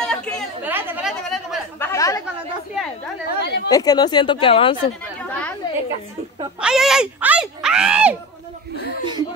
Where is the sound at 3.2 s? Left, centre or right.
Left.